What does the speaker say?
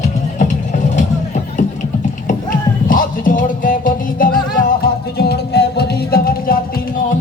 हाथ जोड़ के बोली गवर जा, हाथ जोड़ के बोली गवर जा, तीनों।